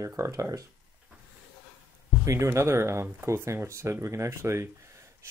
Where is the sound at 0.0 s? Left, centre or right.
Right.